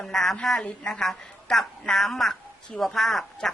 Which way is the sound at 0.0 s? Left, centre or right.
Centre.